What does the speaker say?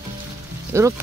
이렇게.